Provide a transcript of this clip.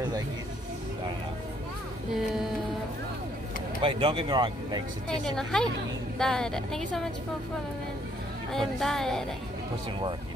Like he's, I don't know. Yeah. Wait, don't get me wrong. Like Hey, Luna. Hi, Dad. Thank you so much for following. I am Dad. He puts in work.